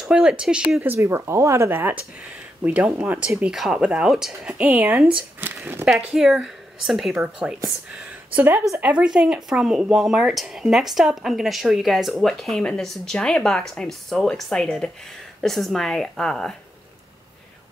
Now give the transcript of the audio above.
Toilet tissue, because we were all out of that. We don't want to be caught without. And back here, some paper plates. So that was everything from Walmart. Next up, I'm going to show you guys what came in this giant box. I'm so excited. This is my